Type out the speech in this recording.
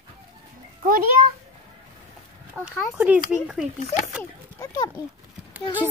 Claudia? Oh, hi, Claudia's being creepy. Sissy, look at me.